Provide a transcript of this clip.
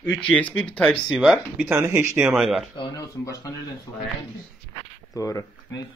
3 USB, bir Type-C var. Bir tane HDMI var. Daha ne olsun, başka nereden sokacaksın ki? Doğru. Neyse.